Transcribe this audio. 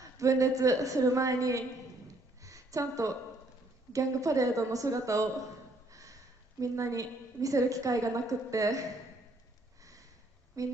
分裂する前にちゃんとギャングパレードの姿をみんなに見せる機会がなくって。みん